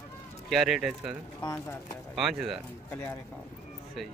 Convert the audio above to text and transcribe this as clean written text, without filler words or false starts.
क्या रेट है इसका? 5000 रुपये। 5000। कलियारे का। सही।